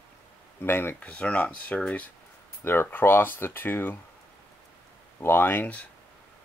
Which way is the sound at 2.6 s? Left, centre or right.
Left.